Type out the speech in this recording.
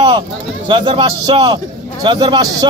6500, 6500।